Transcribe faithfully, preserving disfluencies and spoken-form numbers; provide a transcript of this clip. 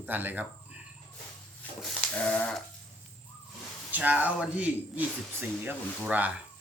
ท่านเลยครับ เอ่อ เช้าวันที่ ยี่สิบสี่ ครับผมตุลา